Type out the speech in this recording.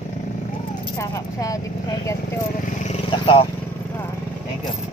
Saka ko sa di ko sa ganito. Sakto. Ah. Thank you.